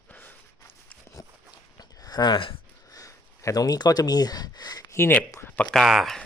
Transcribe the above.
แต่ตรงนี้ก็จะมี ที่เหน็บปากกา